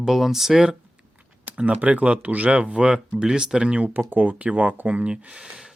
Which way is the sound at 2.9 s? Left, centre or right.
Right.